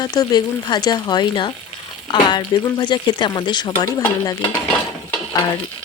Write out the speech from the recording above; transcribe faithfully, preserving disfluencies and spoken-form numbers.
তো বেগুন ভাজা হয় না, আর বেগুন ভাজা খেতে আমাদের সবারই ভালো লাগে। আর।